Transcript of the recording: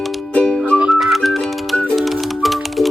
Hindi makita.